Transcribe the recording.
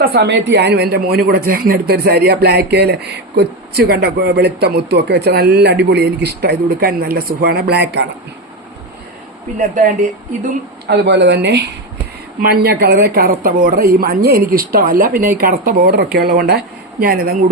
സമയത്ത് ഞാനും എന്റെ മോനും കൂടെ ചേർന്നെടുത്തൊരു സാരിയാണ്. ബ്ലാക്കേൽ കൊച്ചു കണ്ട വെളുത്ത മുത്തുമൊക്കെ വെച്ച നല്ല അടിപൊളി, എനിക്കിഷ്ടമായി. ഇത് ഉടുക്കാൻ നല്ല സുഖമാണ്, ബ്ലാക്കാണ്. പിന്നെ വേണ്ടി ഇതും അതുപോലെ തന്നെ മഞ്ഞ കളറ്, കറുത്ത ബോർഡർ. ഈ മഞ്ഞ എനിക്കിഷ്ടമല്ല, പിന്നെ ഈ കറുത്ത ബോർഡറൊക്കെ ഉള്ളതുകൊണ്ട് ഞാനിതങ്ങ്.